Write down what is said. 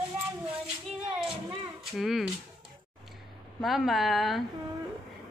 ମାମା।